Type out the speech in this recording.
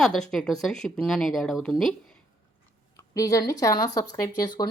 Other state వచ్చేసరికి shipping అనేది add అవుతుంది. ప్లీజ్ అండి, ఛానల్ సబ్స్క్రైబ్ చేసుకోండి.